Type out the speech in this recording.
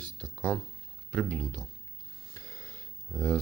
Ось така приблуда.